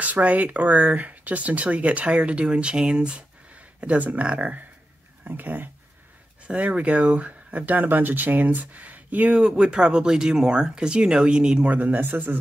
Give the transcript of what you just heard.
Right, or just until you get tired of doing chains. It doesn't matter. Okay, so there we go. I've done a bunch of chains. You would probably do more because you know you need more than this. This is